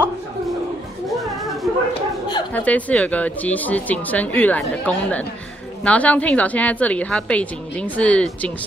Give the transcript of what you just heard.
它这次有个即时景深预览的功能，然后像听嫂现在这里，它背景已经是景。